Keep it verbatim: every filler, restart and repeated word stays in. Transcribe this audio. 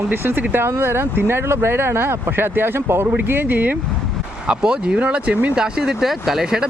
Distance കിട്ടാവുന്ന തരം തിന്നായിട്ടുള്ള ബ്രൈഡാണ്. പക്ഷേ അത്യാവശ്യം പവർ പിടിക്കുകയും ചെയ്യും. അപ്പോൾ ജീവനുള്ള ചെമ്മീൻ കാശ് ചെയ്തിട്ട് കലേഷയുടെ.